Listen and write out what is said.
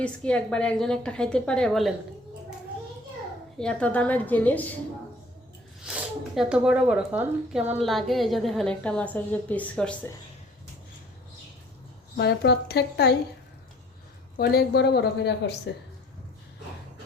Piece কি একবার একজন একটা খাইতে পারে বলেন? এত দামের জিনিস, এত বড় বড় খন কেমন লাগে? এই যে দেখেন একটা মাছের যে পিস করছে, মানে প্রত্যেকটাই অনেক বড় বড় করে করছে।